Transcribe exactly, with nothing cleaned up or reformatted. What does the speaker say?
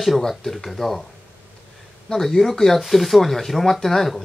広がってるけど、なんか緩くやってる層には広まってないのかも。